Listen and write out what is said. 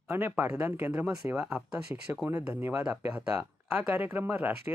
અને પાઠદાન કેન્દ્રમાં સેવા આપતા શિક્ષકોને ધન્યવાદ આપ્યા હતા. આ કાર્યક્રમમાં રાષ્ટ્રીય